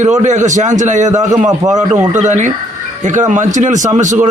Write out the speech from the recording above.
Road యొక్క sanction అయ్యేదాకా మా పోరాటం ఉంటుందని, ఇక్కడ మంచినీళ్ళ సమస్య కూడా.